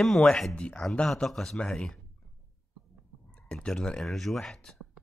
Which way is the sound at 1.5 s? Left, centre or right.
Centre.